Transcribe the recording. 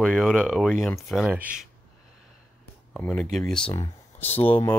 Toyota OEM finish. I'm going to give you some slow-mo.